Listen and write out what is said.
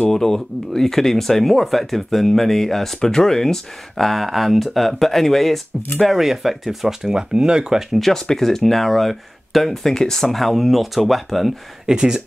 Or you could even say more effective than many spadroons. But anyway, it's very effective thrusting weapon, no question. Just because it's narrow, don't think it's somehow not a weapon. It is.